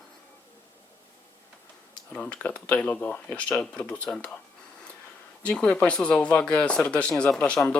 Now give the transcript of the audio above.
Rączka, tutaj logo jeszcze producenta. Dziękuję Państwu za uwagę. Serdecznie zapraszam do